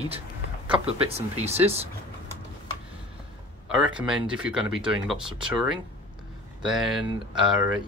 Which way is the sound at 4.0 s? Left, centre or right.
Centre.